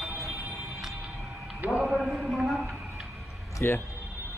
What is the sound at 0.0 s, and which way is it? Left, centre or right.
Music, centre.